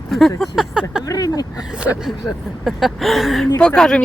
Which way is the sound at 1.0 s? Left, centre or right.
Left.